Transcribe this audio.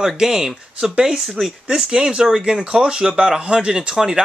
game. So basically, this game's already going to cost you about $120.